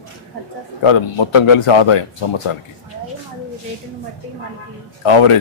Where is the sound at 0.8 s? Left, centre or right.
Left.